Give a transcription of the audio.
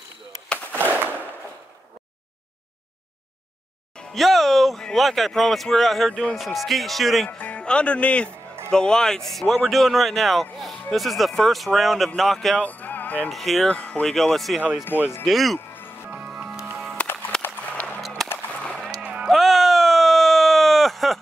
Yo! Like I promised, we're out here doing some skeet shooting underneath the lights. What we're doing right now, this is the first round of knockout, and here we go. Let's see how these boys do. Oh!